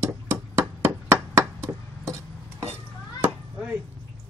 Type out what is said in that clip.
Oi.